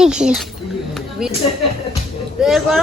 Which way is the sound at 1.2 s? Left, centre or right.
Centre.